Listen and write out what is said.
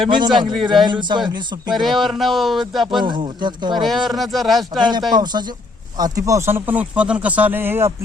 जमीन चांगली राहील, जमीन चांगली, सुपीक. पर्यावरणावर आपण हो, त्यात काय पर्यावरणाचा ऱ्हास आता या टाळता येईल. पावसाचे अतिपावसानं पण उत्पादन कसं आलं हे.